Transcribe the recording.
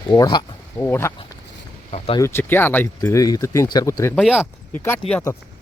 ओढा ओढा. आता ह्यो चिक्या आला इथं. इथं तीन चार कुत्रे आहेत. भैया, ही काठी हातात.